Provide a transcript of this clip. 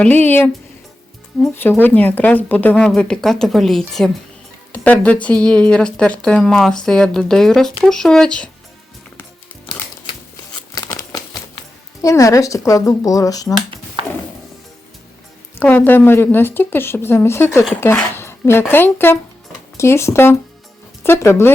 Олії. Ну, сьогодні якраз будемо випікати в олійці. Тепер до цієї розтертої маси я додаю розпушувач. І нарешті кладу борошно. Кладемо рівно стільки, щоб замісити таке м'якеньке тісто. Це приблизно.